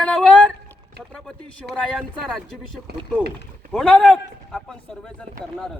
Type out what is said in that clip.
मैदानावर छत्रपती शिवरायांचा राज्याभिषेक होतो, होणारच, आपण सर्वजण करणारच.